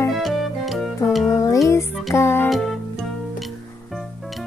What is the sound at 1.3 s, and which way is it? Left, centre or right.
Music, left.